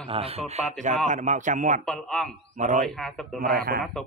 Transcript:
សូត្របាតិមោ បាតិមោកចាំមាត់ 7អង្គ150ដុល្លារប៉ុណ្ណា។